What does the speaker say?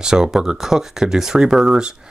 So a burger cook could do 3 burgers.